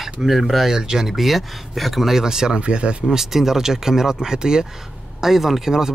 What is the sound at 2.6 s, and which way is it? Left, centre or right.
Speech, right.